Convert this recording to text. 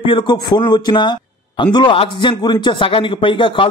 ఫోన్లు వచ్చినా అందులో ఆక్సిజన్ గురించే సగానికి పైగా కాల్స్.